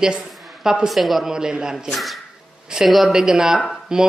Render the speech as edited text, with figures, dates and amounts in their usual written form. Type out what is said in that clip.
Des Papa Senghor moo leen daan jënd. Senghor dégg naa moom.